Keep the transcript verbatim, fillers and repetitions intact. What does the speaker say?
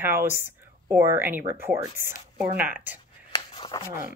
House or any reports or not. Um,